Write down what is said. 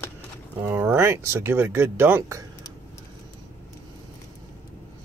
All right, so give it a good dunk.